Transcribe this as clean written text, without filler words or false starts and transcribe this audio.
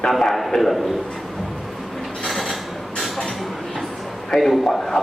หน้าตาเป็นแบบนี้ ให้ดูก่อนนะครับ